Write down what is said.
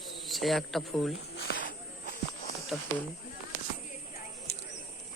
সে একটা ফুল, একটা ফুল।